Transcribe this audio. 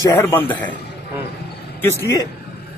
शहर बंद है। किस लिए?